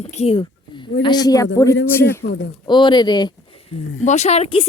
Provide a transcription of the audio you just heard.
You. আসিয়া পড়েছি। ওরে রে, বসার কি।